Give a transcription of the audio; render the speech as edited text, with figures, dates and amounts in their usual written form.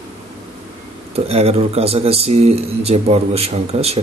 তো 11-র কাছাকাছি যে বর্গ সংখ্যা।